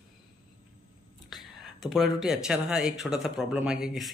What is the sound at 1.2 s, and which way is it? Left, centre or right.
Speech, centre.